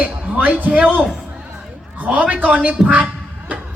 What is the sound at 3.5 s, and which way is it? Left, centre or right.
Music, right.